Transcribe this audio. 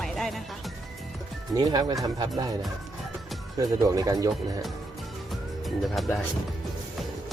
ม่ได้นะคะ นี้นะครับก็ทำพับได้นะครับ เพื่อสะดวกในการยกนะฮะ มันจะพับได้